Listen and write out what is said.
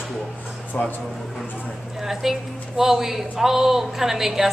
School. Thoughts on what did you think? Yeah, I think, well, we all kind of make guesses.